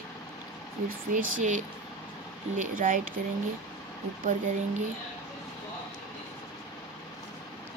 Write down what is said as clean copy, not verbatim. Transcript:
फिर से राइट करेंगे, ऊपर करेंगे।